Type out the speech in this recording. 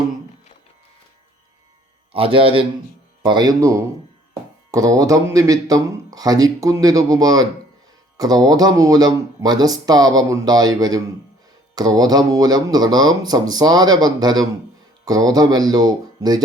ആചാര്യൻ പറയുന്നു, ക്രോധം നിമിത്തം ഹനിക്കുന്നിതു പുമാൻ, ക്രോധമൂലം മനസ്താപമുണ്ടായി വരും. ക്രോധമൂലം നൃണാം സംസാരബന്ധനം, ക്രോധമല്ലോ നിജ.